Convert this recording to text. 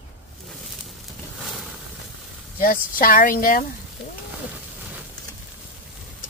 Just charring them.